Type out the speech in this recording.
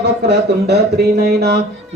Vakratunda Trinayana.